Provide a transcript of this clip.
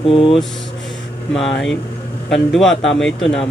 Tapos, may panduwa, tama ito na.